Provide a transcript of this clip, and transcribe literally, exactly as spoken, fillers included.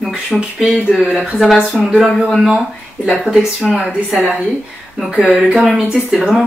Donc je m'occupais de la préservation de l'environnement et de la protection des salariés. Donc euh, le cœur de mon métier, c'était vraiment